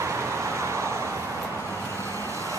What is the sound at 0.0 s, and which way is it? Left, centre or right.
Vehicle, right.